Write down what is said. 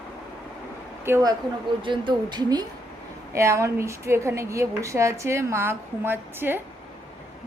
কেউ এখনো পর্যন্ত উঠিনি। আমার মিষ্টু এখানে গিয়ে বসে আছে, মা ঘুমাচ্ছে।